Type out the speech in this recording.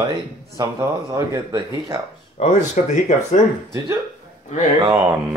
Me, sometimes I get the hiccups. Oh, I just got the hiccups then. Did you? Yeah. Oh, no.